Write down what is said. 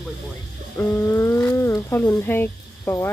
บ่อย อืมพ่อรุนให้บอกว่า